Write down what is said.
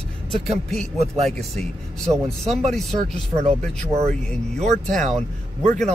to compete with Legacy. So when somebody searches for an obituary in your town, we're going to